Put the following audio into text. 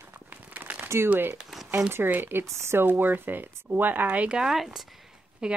Do it. Enter it. It's so worth it. What I got